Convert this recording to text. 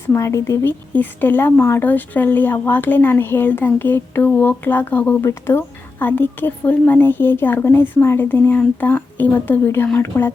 ಮಾಡಿದ್ದೀವಿ. ಇಷ್ಟೆಲ್ಲ ಮಾಡೋಷ್ಟರಲ್ಲಿ ಯಾವಾಗಲೇ ನಾನು ಹೇಳ್ದಂಗೆ 2 ಓ ಕ್ಲಾಕ್ ಆಗೋಗ್ಬಿಡ್ತು. ಅದಕ್ಕೆ ಫುಲ್ ಮನೆ ಹೇಗೆ ಆರ್ಗನೈಸ್ ಮಾಡಿದ್ದೀನಿ ಅಂತ ಇವತ್ತು ವಿಡಿಯೋ ಮಾಡ್ಕೊಳಕ್ಕೆ.